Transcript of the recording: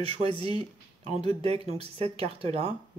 Je choisis en dos de deck, donc c'est cette carte-là.